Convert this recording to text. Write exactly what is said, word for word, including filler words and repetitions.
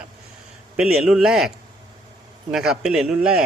เป็นเหรียญรุ่นแรก นะครับ เป็นเหรียญรุ่นแรก